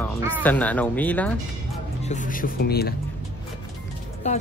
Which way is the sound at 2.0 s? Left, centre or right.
Left.